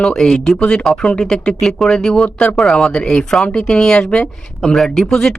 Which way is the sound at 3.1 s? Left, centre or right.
Centre.